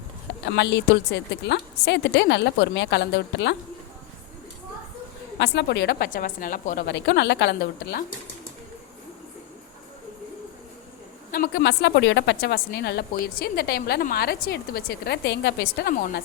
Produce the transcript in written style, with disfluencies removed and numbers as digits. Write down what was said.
மல்லித்தூள் சேர்த்துக்கலாம். சேர்த்துட்டு நல்லா பொறுமையாக கலந்து விட்டுடலாம். மசாலா பொடியோட பச்சை வாசனைலாம் போகிற வரைக்கும் நல்லா கலந்து விட்டுடலாம். நமக்கு மசாலா பொடியோட பச்சை வாசனையும் நல்லா போயிடுச்சு. இந்த டைமில் நம்ம அரைச்சி எடுத்து வச்சுருக்கிற தேங்காய் பேஸ்ட்டை நம்ம ஒன்றா